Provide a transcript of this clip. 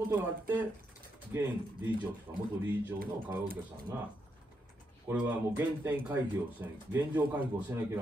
ことがあって、現理事長とか元理事長の川岡さんが、これはもう原点回帰をせん、原状回帰をせなきゃ。